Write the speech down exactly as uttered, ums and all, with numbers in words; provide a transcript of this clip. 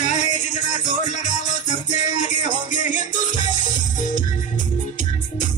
चाहे जितना जोर लगा लो, सबसे आगे होंगे हिंदुस्तान।